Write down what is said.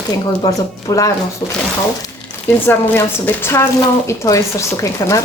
Sukienką i bardzo popularną sukienką, więc zamówiłam sobie czarną i to jest też sukienka na